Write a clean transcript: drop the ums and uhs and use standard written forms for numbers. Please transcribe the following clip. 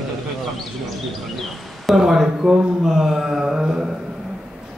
السلام عليكم.